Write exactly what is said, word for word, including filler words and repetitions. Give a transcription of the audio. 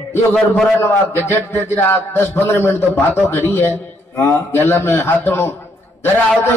यो घर पर ने गजट ते तेरा दस पंद्रह मिनट तो बातों करी है। हाँ। गेला में हाथों घर आवतो।